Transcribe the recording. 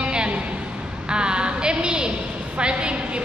And Amy fighting.